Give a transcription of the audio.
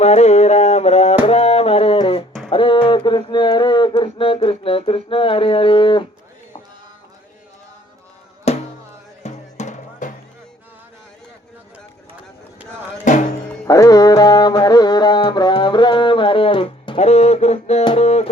Hare Ram Ram Ram Hare Hare, Hare Krishna Hare Krishna Krishna Krishna Hare Hare. Hare Ram Ram Ram Hare Hare, Hare Krishna Hare.